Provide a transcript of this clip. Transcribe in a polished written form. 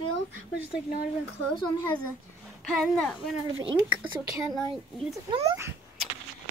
Which is like not even close, only has a pen that ran out of ink, so can't I use it no more.